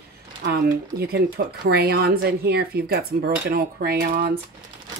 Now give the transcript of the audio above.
You can put crayons in here if you've got some broken old crayons.